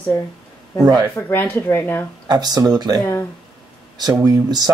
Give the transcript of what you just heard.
They're not for granted right now. Absolutely. Yeah. So we.